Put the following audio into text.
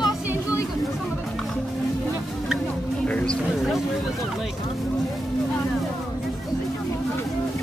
There's Derek.